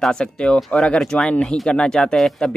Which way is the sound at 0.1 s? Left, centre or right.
Centre.